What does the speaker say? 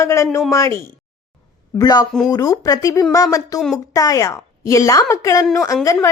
ಗಳನ್ನು ಮಾಡಿ. ಬ್ಲಾಕ್ 3, ಪ್ರತಿಬಿಂಬ ಮತ್ತು ಮುಕ್ತಾಯ. ಎಲ್ಲಾ ಮಕ್ಕಳನ್ನು ಅಂಗನವಾಡಿ.